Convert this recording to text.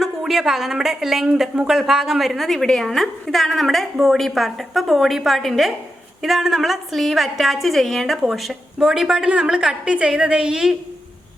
കൂടിയ ഭാഗം, നമ്മുടെ ലെങ്ത് മുകൾ ഭാഗം വരുന്നത് ഇവിടെയാണ്. ഇതാണ് നമ്മുടെ ബോഡി പാർട്ട്. അപ്പോൾ ബോഡി പാർട്ടിന്റെ ഇതാണ് നമ്മൾ സ്ലീവ് അറ്റാച്ച് ചെയ്യേണ്ട പോർഷൻ. ബോഡി പാർട്ടിൽ നമ്മൾ കട്ട് ചെയ്തത് ഈ